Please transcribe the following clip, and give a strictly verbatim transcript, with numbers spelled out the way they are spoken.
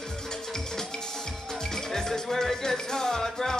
This is where it gets hard. Round.